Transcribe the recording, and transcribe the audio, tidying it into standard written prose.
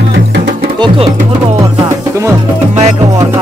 कोख? कम। मैं।